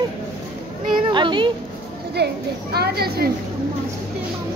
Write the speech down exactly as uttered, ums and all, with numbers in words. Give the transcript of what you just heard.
नहीं ना। अली। दे दे। आ जा।